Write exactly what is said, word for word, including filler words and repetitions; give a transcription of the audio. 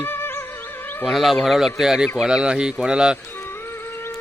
कोणाला भरावं लागतंय आणि कोणाला नाही, कोणाला.